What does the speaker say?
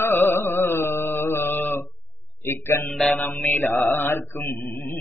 ഇക്കണ്ട നമ്മിലാർക്കും.